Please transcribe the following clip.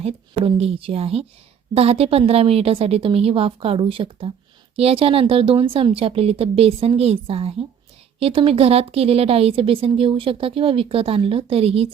आहेत, काढून घ्यायची आहे. 10 ते 15 मिनिटासाठी तुम्ही ही वाफ काढू शकता. याच्यानंतर 2 चमचे आपल्याला इथं बेसन घ्यायचं आहे. हे तुम्ही घरात केलेल्या डाळीचं बेसन घेऊ शकता किंवा विकत आणलं तरीही.